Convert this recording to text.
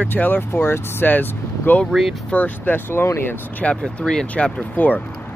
Taylor Forrest says, go read 1 Thessalonians chapter 3 and chapter 4.